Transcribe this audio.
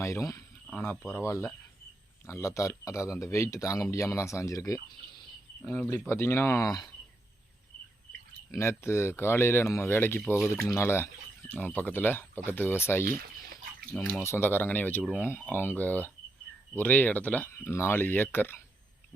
ஆயிரும். ஆனால் பரவாயில்ல, நல்லா தார், அதாவது அந்த வெயிட்டு தாங்க முடியாமல் தான் சாஞ்சிருக்கு. இப்படி பார்த்தீங்கன்னா நேற்று காலையில் நம்ம வேலைக்கு போகிறதுக்கு முன்னால் நம்ம பக்கத்து விவசாயி, நம்ம சொந்தக்காரங்கனே வச்சுக்கிடுவோம். அவங்க ஒரே இடத்துல 4 ஏக்கர்.